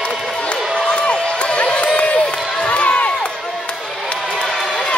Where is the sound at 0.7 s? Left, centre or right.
Left.